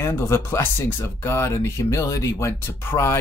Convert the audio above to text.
Handle the blessings of God and the humility went to pride.